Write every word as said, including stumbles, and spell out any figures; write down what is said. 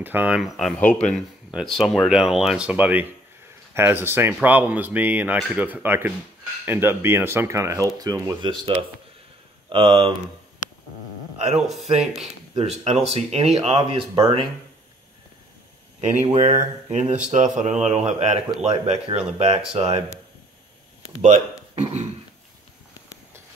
Time. I'm hoping that somewhere down the line somebody has the same problem as me, and I could have I could end up being of some kind of help to them with this stuff. Um, I don't think there's, I don't see any obvious burning anywhere in this stuff. I don't know, I don't have adequate light back here on the back side, but